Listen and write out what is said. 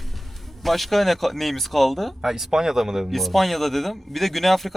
Başka neyimiz kaldı? Ha, İspanya'da mı dedim bu arada? İspanya'da dedim. Bir de Güney Afrika.